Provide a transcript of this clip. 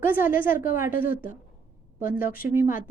झाल्यासारखं वाटत होतं. पण लक्ष्मी मात्र.